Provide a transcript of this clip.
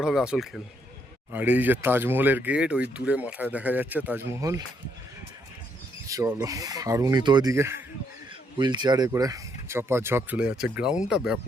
হবে আসল খেল। আর এই যে তাজমহলের গেট, ওই দূরে মাথায় দেখা যাচ্ছে তাজমহল। চলো, আর উনি তো ওইদিকে হুইল চেয়ারে করে ঝপাঝপ চলে যাচ্ছে। গ্রাউন্ডটা ব্যাপক।